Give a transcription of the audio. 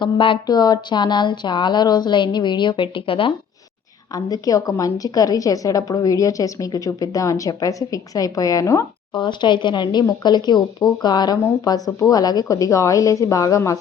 Come back to our channel. చాలా రోజులైంది video పెట్టి కదా, అందుకే ఒక మంచి కర్రీ చేసేటప్పుడు వీడియో చేసి మీకు చూపిద్దామని చెప్పేసి ఫిక్స్ అయిపోయాను. ఫస్ట్ అయితేనండి ముక్కలకి ఉప్పు, కారము, పసుపు అలాగే కొద్దిగా ఆయిల్ వేసి బాగా.